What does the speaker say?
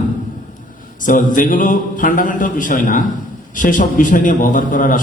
So যেগুলো fundamental বিষয় না, সেসব বিষয় নিয়ে বদার করার।